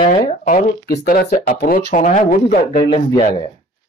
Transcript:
है और किस तरह से अप्रोच होना है वो भी गाइडलाइंस दिया गया है।